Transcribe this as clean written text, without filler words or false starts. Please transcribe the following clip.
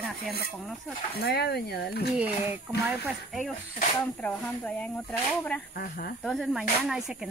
Haciendo con nosotros. Vaya, doña Dalma. Y como pues ellos están trabajando allá en otra obra. Ajá. Entonces mañana dice que